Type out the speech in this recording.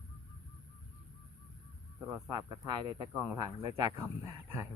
โทรศัพท์ก็ถ่ายได้แต่กล้องหลังเด้อจ้ากล้องหน้าถ่าย